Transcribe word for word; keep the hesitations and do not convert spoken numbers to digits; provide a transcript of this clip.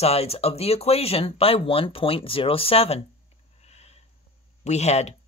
Sides of the equation by one point zero seven. We had